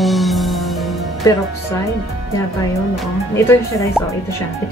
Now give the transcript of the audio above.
Peroxide yata yun, oh. Ito siya guys, oh. Ito siya.